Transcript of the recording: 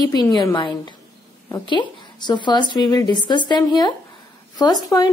Keep in your mind. Okay, so first we will discuss them here. First point.